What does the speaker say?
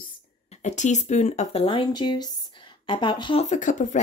A teaspoon of the lime juice, about half a cup of red.